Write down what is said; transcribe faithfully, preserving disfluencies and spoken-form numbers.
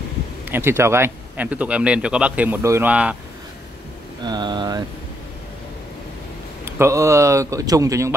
Em xin chào các anh, em tiếp tục em lên cho các bác thêm một đôi loa uh, cỡ cỡ trung cho những bác.